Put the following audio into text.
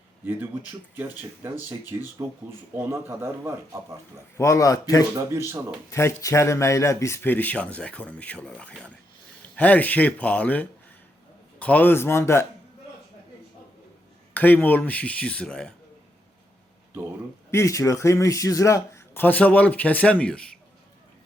7,5 gerçekten 8, 9, 10'a kadar var apartlar. Bir Vallahi tek oda bir salon. Tek kelimeyle biz perişanız ekonomik olarak yani. Her şey pahalı. Kağızman'da kıyma olmuş 300 liraya. Doğru. Bir kilo kıyma 300 lira, kasap alıp kesemiyor.